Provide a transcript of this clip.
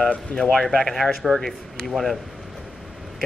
While you're back in Harrisburg, if you want to